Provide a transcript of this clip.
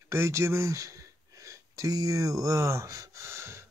Benjamin, to you.